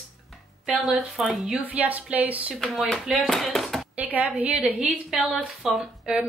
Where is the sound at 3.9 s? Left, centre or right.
Right.